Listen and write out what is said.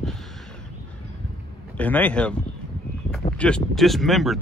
And they have just dismembered